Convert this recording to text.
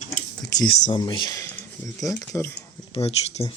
Такий самий детектор, як бачите.